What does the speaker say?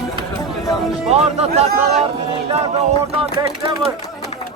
Barda taklalar, driller ve oradan back lever.